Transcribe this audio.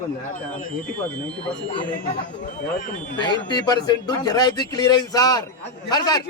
80%, 90% clear అయిపోయింది. ఎవరికి 90% జిరాయితీ clear అయింది sir. Sir sir.